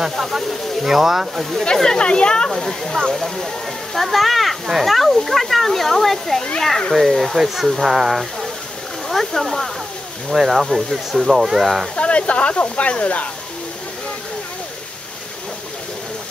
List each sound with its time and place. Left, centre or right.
0.1 s speech: centre
1.6 s speech: centre
2.5 s speech: centre
3.0 s speech: centre
3.9 s a child's voice: centre
9.1 s a sound: centre
10.3 s speech: centre
11.9 s speech: left